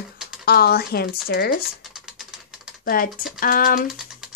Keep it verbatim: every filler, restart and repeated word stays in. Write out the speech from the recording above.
All hamsters. But, um,